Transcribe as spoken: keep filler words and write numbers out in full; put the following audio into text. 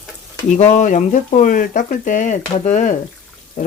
이거 염색볼 닦을 때 다들.